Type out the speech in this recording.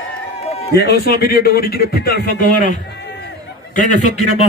Ye o son mbiɗo ɗo woni giɗo pital fagga wara. Kaña fagginama.